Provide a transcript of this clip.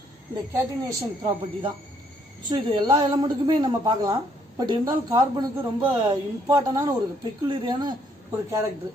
இந்த catenation property தான். So இது எல்லா எலமெண்ட்டுக்குமே நம்ம பார்க்கலாம். பட் இருந்தாலும் கார்பனுக்கு ரொம்ப இம்பார்ட்டண்டான ஒரு பெக்குலியரான ஒரு கேரக்டர்.